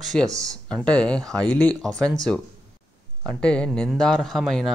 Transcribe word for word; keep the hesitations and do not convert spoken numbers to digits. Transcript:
అంటే highly offensive అంటే నిందార్హమైన.